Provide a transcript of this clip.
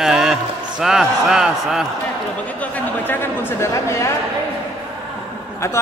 Ya, sah, sah, sah. Kalau begitu akan dibacakan konsiderannya ya. Atau